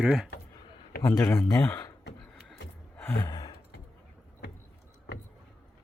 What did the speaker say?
를 만들어놨네요.